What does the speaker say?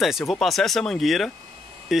Eu vou passar essa mangueira.